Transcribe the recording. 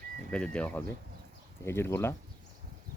বেঁধে দেওয়া হবে খেজুরগুলা।